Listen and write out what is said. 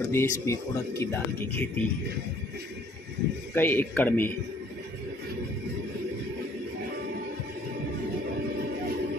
प्रदेश में उड़द की दाल की खेती कई एकड़ में।